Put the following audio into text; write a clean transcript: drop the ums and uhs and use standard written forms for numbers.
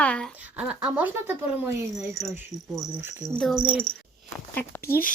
А можна тепер моїй найкращій подружки? Добре. Так,.